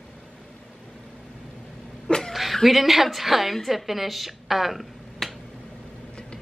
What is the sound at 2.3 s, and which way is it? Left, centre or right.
A woman's voice, centre.